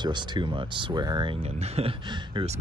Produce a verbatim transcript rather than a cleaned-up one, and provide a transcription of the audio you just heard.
Just too much swearing, and it was